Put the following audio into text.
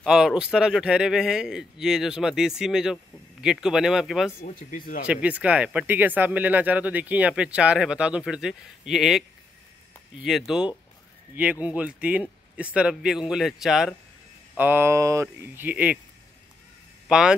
और उस तरफ जो ठहरे हुए हैं ये जो उसमें देसी में जो गेट को बने हुए आपके पास वो 26,000 26 का है। पट्टी के हिसाब में लेना चाह रहा तो देखिए यहाँ पे 4 है, बता दूं फिर से, ये 1, ये 2, ये एक उंगुल 3, इस तरफ भी एक उंगुल है 4, और ये 1 5।